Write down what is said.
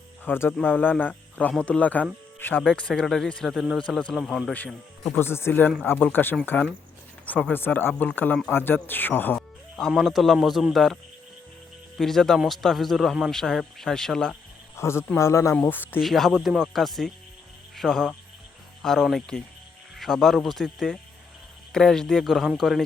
হযরত মাওলানা রহমতুল্লাহ খান, সাবেক সেক্রেটারি সিরাতুন নবী সাল্লাল্লাহু আলাইহি সাল্লাম ফাউন্ডেশন। উপস্থিত ছিলেন আবুল কাশেম খান, প্রফেসর আবুল কালাম আজাদ সহ আমানতুল্লাহ মজুমদার, পীরজাদা মোস্তাফিজুর রহমান সাহেব সাইশালা, হযরত মাওলানা মুফতি শিহাবুদ্দিন ওয়াক্কাসি সহ আরও অনেকেই। সবার উপস্থিতিতে ক্র্যাশ দিয়ে গ্রহণ করেনি।